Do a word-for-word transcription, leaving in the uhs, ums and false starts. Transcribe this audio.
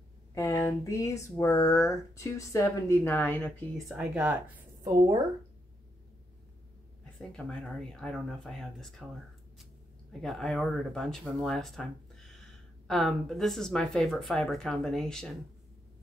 And these were two seventy-nine a piece. I got four. I think I might already, I don't know if I have this color. I got, I ordered a bunch of them last time. Um, but this is my favorite fiber combination.